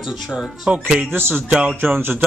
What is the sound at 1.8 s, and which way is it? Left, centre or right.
Speech, right.